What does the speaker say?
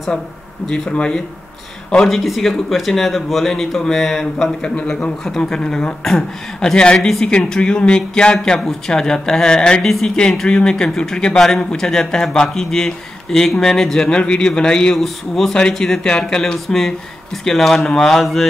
साहब जी फरमाइए। और जी किसी का कोई क्वेश्चन है तो बोले, नहीं तो मैं बंद करने लगा हूँ, ख़त्म करने लगा हूँ। अच्छा, एलडीसी के इंटरव्यू में क्या क्या पूछा जाता है? एलडीसी के इंटरव्यू में कंप्यूटर के बारे में पूछा जाता है। बाकी ये एक मैंने जर्नल वीडियो बनाई है, उस वो सारी चीज़ें तैयार कर ले उसमें। इसके अलावा नमाज।